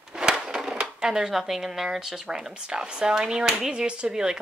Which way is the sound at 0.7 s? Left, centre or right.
Centre.